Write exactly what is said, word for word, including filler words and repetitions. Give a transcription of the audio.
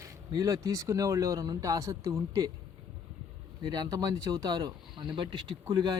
మీలో తీసుకునే వాళ్ళు ఎవరైనా ఉంటే, ఆసక్తి ఉంటే, మీరు ఎంతమంది చెబుతారో అని బట్టి స్టిక్కులు కానీ.